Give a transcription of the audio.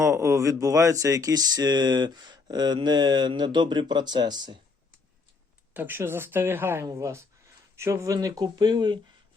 Відбуваються якісь недобрі процеси. Так що застерігаємо вас, щоб ви не купили.